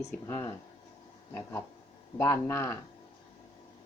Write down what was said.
25 นะครับ ด้านหน้า